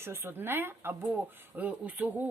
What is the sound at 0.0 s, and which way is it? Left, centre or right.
Speech, right.